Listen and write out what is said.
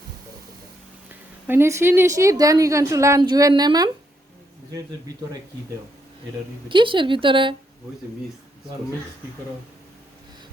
When you finish it, then you going to lunch you and ma'am. যে ভিতরে কি দেও এটা? কিসের ভিতরে? ওই যে মিস। তোমার মিক্স কি করো?